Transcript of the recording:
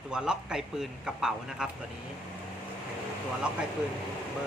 ตัวล็อกไกปืนกระเป๋านะครับ ตัวนี้ เป็นตัวล็อกไกปืนเบอ